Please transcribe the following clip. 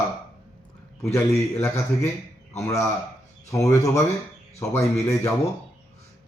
পূজালি এলাকা থেকে আমরা সমবেতভাবে সবাই মিলে যাব।